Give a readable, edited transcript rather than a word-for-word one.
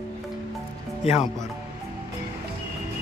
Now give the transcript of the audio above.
यहाँ पर।